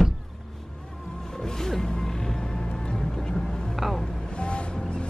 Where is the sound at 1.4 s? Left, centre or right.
Centre.